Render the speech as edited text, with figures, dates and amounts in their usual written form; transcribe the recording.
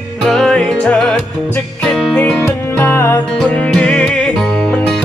เลยเธอจะคิดให้มันมากกว่านี้มัน